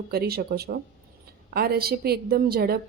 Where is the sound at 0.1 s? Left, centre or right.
Right.